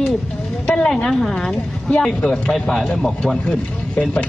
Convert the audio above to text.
พ เป็นแหล่งอาหาร ให้เกิดไฟป่าและหมอกควันขึ้นเป็นประ